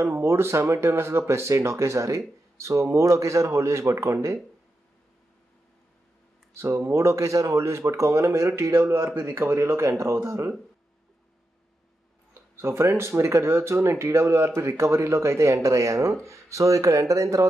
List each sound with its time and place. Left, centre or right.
0.0 s speech: right
6.5 s speech: right
12.5 s speech: right